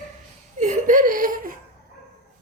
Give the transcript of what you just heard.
Dere.